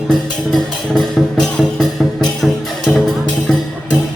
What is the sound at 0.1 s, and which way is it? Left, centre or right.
Music, centre.